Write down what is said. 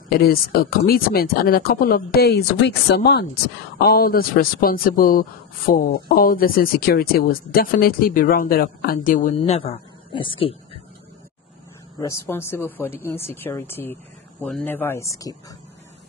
It is a commitment, and in a couple of days, weeks, a month, all those responsible for all this insecurity will definitely be rounded up and they will never escape. Responsible for the insecurity will never escape.